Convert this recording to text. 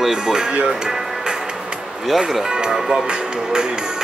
Плейбой. Виагра. Виагра? Да, бабушка говорили.